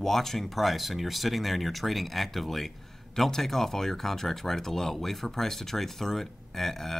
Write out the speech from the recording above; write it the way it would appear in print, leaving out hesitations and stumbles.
Watching price and you're sitting there and you're trading actively, don't take off all your contracts right at the low. Wait for price to trade through it.